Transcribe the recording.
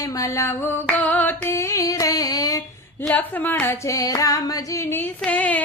મલવું ગોતી રે, લક્ષ્મણ છે રામજીની.